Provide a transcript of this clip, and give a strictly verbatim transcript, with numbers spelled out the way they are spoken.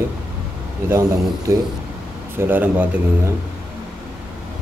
இதான் அந்த முத்து. ஸோ எல்லோரும் பார்த்துக்கோங்க.